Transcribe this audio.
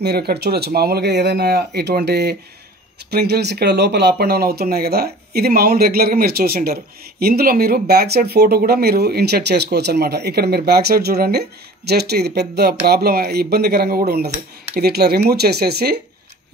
మీరు ఇక్కడ చూడొచ్చు, మామూలుగా ఏదైనా ఇటువంటి స్ప్రింకిల్స్ ఇక్కడ లోపల up and down అవుతున్నాయి కదా, ఇది మామూలు రెగ్యులర్గా మీరు చూసింటారు. ఇందులో మీరు back side photo కూడా మీరు ఇన్సర్ట్ చేసుకోవచ్చు అనమాట. ఇక్కడ మీరు బ్యాక్ సైడ్ చూడండి, జస్ట్ ఇది పెద్ద ప్రాబ్లం ఇబ్బందికరంగా కూడా ఉండదు. ఇది ఇట్లా రిమూవ్ చేసేసి.